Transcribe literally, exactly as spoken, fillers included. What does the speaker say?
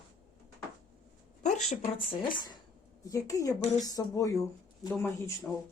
Перший процес, який я беру з собою до магічного.